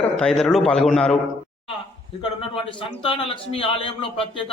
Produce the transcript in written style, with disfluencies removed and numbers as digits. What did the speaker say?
తదితరులు పాల్గొన్నారు. ఇక్కడ ఉన్నటువంటి సంతాన లక్ష్మి ఆలయంలో ప్రత్యేక.